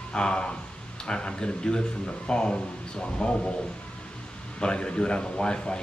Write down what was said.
I'm going to do it from the phone, so I'm mobile, but I'm going to do it on the Wi-Fi.